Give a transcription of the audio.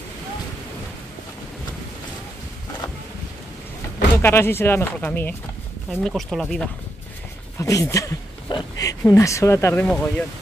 Yo creo que a Rasi se le da mejor que a mí, ¿eh? A mí me costó la vida para pintar. Una sola tarde mogollón.